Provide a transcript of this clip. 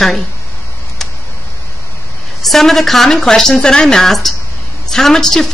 Attorney. Some of the common questions that I'm asked is how much do